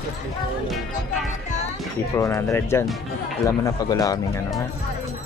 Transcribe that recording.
3 for 100 dyan. Alam mo na pag wala kaming ano ha.